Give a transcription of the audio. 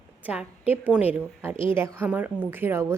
4:15। আর এই দেখো আমার মুখের অবস্থা।